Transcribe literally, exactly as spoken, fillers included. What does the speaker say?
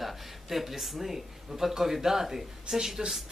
Теплі сни, випадкові дати, все, що ти.